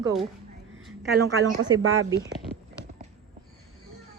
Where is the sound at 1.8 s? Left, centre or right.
Right.